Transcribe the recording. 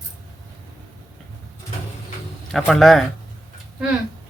ಹಾಕೊಂಡ್ಲಾ? ಹ್ಮ್.